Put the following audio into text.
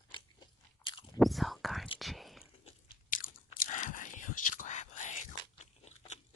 So crunchy. I have a huge crab leg.